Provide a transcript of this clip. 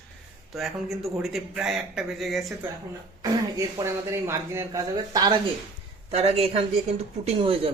তো এখন কিন্তু ঘড়িতে প্রায় 1টা বেজে গেছে। তো এখন এরপরে আমাদের এই মার্জিনের কাজ হবে। তার আগে এখান দিয়ে কিন্তু পুটিং হয়ে যাবে।